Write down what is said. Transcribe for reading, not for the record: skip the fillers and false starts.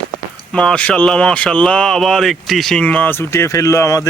মাশাল্লাহ মাশাল্লাহ, আবার একটি শিং মাছ উঠিয়ে ফেললো আমাদের।